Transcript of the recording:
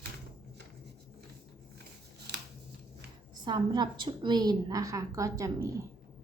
สำหรับชุดวีนนะคะก็จะมี